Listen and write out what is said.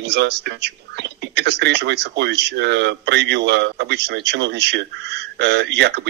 Организовать встречу. Эта встреча Войцехович проявила обычное чиновничье якобы.